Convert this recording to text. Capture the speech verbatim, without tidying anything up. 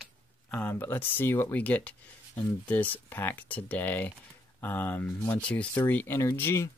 Um, but let's see what we get in this pack today. Um, one, two, three, energy.